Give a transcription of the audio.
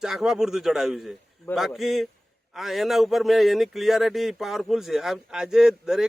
ચાખવા પૂરતું ચડાવ્યું છે. બાકી આ એના ઉપર મેં એની ક્લિયરિટી પાવરફુલ છે. આજે દરેક.